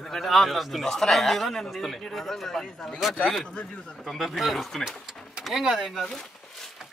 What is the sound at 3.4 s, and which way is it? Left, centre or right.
Speech, centre.